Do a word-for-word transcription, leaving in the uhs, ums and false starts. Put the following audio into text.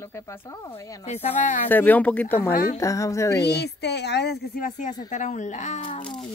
Lo que pasó, ella no estaba, se vio un poquito malita, o sea, de... triste, a veces que se iba así a sentar a un lado.